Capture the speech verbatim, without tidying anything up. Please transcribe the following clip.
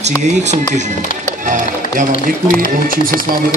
Při jejich soutěžích. A já vám děkuji, loučím se s vámi.